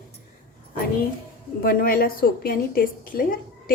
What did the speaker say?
आणि बनवायला सोपी आणि टेस्टला.